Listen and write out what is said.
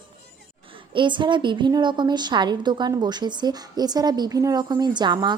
এছাড়া বিভিন্ন রকমের শাড়ির দোকান বসেছে। এছাড়া বিভিন্ন রকমের জামা।